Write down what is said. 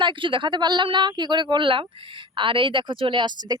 আর কিছু দেখাতে পারলাম না কি করে করলাম। আর এই দেখো চলে আসছে,